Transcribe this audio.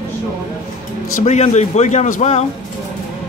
So what are you going to do? Blue gum as well?